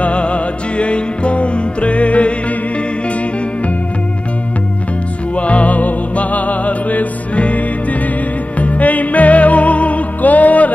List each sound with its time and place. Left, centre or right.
0.0 s music: left
5.3 s music: left